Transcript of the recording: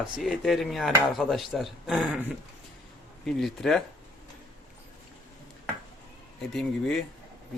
Tavsiye ederim yani arkadaşlar. 1 litre. Dediğim gibi.